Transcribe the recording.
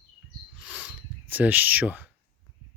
Це що?